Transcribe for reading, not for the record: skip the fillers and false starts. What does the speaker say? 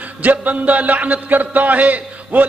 जब बंदा लानत करता है वो।